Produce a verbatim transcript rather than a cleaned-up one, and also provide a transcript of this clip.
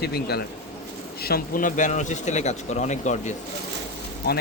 Pink colour, সম্পূর্ণ বেনারসি স্টাইলে কাজ করা, অনেক গর্জিয়াস। অনেক।